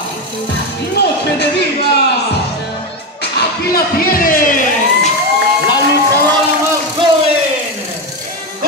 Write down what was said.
Noche de Divas. Aquí la tienen, la luchadora más joven.